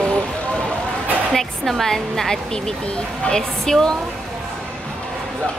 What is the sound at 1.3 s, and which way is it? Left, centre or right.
A woman's voice, centre.